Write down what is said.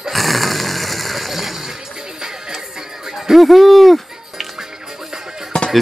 우후.